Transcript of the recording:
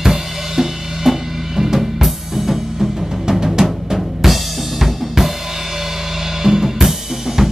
(no speech)